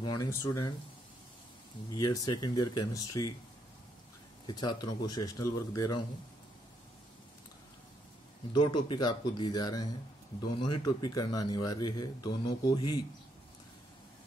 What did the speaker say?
Morning student, BEd second year chemistry के छात्रों को सेशनल वर्क दे रहा हूँ। दो टॉपिक आपको दिए जा रहे हैं, दोनों ही टॉपिक करना अनिवार्य है, दोनों को ही।